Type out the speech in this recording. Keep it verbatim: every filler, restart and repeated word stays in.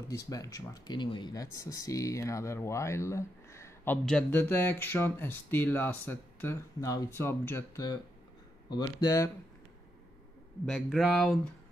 This benchmark. Anyway, let's see another while. Object detection and still asset. Now it's object uh, over there. Background.